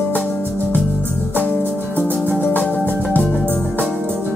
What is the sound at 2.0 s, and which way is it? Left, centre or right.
Music, left.